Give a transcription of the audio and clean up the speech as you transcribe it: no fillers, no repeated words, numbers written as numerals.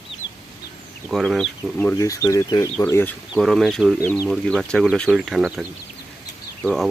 গরমে মুরগির শরীরেতে, গরমে মুরগির বাচ্চাগুলোর শরীর ঠান্ডা থাকবে। তো।